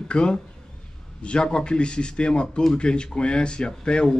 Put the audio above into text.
Can, já com aquele sistema todo que a gente conhece até